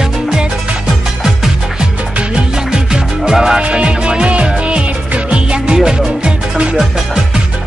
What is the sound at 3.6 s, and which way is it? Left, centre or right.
Music, right.